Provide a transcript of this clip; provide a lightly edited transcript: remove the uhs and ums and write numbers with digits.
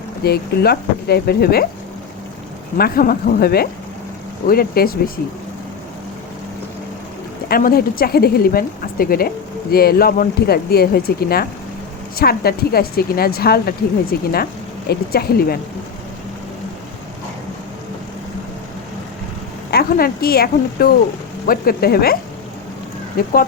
যে একটু লটপটি টাইপের হবে, মাখা মাখা হবে, ওইটার টেস্ট বেশি। এর মধ্যে একটু চাখে দেখে নেবেন আস্তে করে যে লবণ ঠিক দিয়ে হয়েছে কিনা, স্বাদটা ঠিক আসছে কিনা, ঝালটা ঠিক হয়েছে কিনা, একটু চাখে নেবেন। এখন আর কি, এখন একটু ওয়েট করতে হবে যে কত।